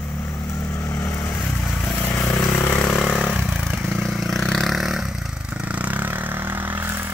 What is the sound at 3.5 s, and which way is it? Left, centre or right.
Vehicle, centre.